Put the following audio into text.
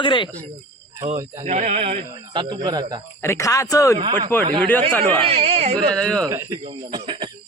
रे. अरे खा, चल पटपट, व्हिडिओ चालू आहे.